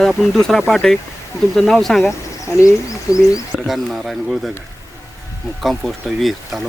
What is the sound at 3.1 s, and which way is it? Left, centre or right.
Speech, left.